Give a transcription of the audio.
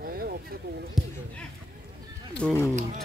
Oh.